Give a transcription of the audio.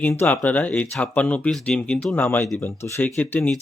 কিন্তু আপনারা এই 56 পিস ডিম কিন্তু নামাই দিবেন। তো সেই ক্ষেত্রে নিচে।